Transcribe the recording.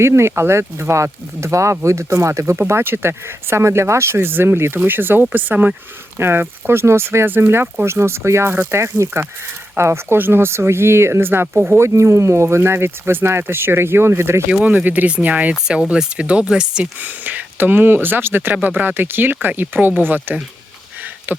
Але два види томати. Ви побачите саме для вашої землі, тому що за описами в кожного своя земля, в кожного своя агротехніка, в кожного свої, не знаю, погодні умови. Навіть ви знаєте, що регіон від регіону відрізняється, область від області. Тому завжди треба брати кілька і пробувати.